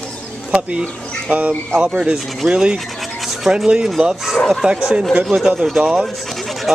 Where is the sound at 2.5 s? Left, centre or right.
Right.